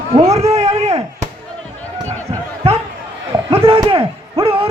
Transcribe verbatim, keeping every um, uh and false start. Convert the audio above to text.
ஒவ்வொருத்தரும் இறங்கு. முத்துராஜ். விடு.